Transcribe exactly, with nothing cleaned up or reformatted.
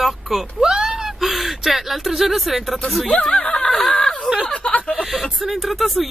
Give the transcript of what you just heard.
Blocco. Cioè, l'altro giorno sono entrata su YouTube. Sono entrata su